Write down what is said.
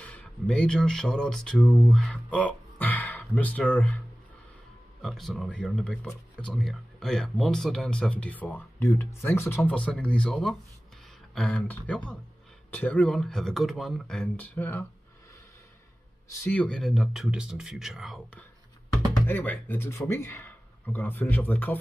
Major shoutouts to Mr. Oh, it's not on here in the back, but it's on here. Oh yeah, Monster Dan 74. Dude, thanks to Tom for sending these over. And yeah, well, to everyone, have a good one, and yeah, see you in a not too distant future, I hope. Anyway, that's it for me. I'm gonna finish off that coffee.